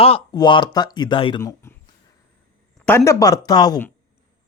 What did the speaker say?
ആ വാർത്ത ഇതായിരുന്നു: തന്റെ ഭർത്താവും